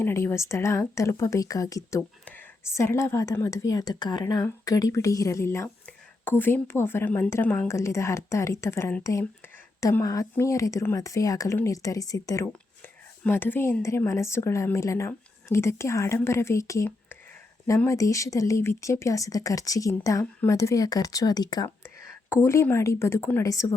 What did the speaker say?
ನಡೆಯುವ ಸ್ಥಳ ತಲುಪಬೇಕಾಗಿತ್ತು. ಸರಳವಾದ ಮದುವೆಯಾದ ಕಾರಣ ಗಡಿಬಿಡಿ ಇರಲಿಲ್ಲ. ಕುವೆಂಪು ಅವರ ಮಂತ್ರ ಮಾಂಗಲ್ಯದ ಅರ್ಥ ಅರಿತವರಂತೆ ತಮ್ಮ ಆತ್ಮೀಯರೆದುರು ಮದುವೆಯಾಗಲು ನಿರ್ಧರಿಸಿದ್ದರು. ಮದುವೆ ಎಂದರೆ ಮನಸ್ಸುಗಳ ಮಿಲನ. ಇದಕ್ಕೆ ಆಡಂಬರವೇಕೆ? ನಮ್ಮ ದೇಶದಲ್ಲಿ ವಿದ್ಯಾಭ್ಯಾಸದ ಖರ್ಚಿಗಿಂತ ಮದುವೆಯ ಖರ್ಚು ಅಧಿಕ. ಕೂಲಿ ಮಾಡಿ ಬದುಕು ನಡೆಸುವ.